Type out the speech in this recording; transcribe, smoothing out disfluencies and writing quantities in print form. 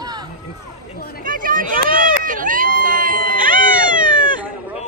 Go, Georgia! Get on the inside.